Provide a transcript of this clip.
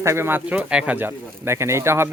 থাকবে মাত্র 1000। দেখেন এইটা হবে।